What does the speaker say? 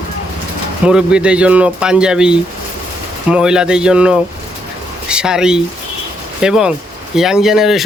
মুরব্বীদের জন্য পাঞ্জাবি, মহিলাদের জন্য শাড়ি এবং ইয়াং জেনারেশন।